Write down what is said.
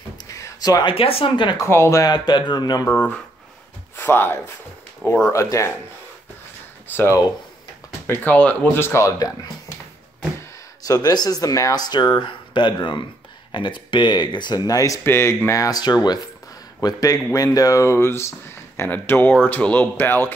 So I guess I'm going to call that bedroom number 5, or a den. So we call it, we'll just call it a den. So this is the master bedroom, and it's big. It's a nice big master with big windows and a door to a little balcony.